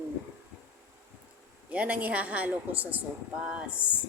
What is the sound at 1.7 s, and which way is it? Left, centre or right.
Speech, centre.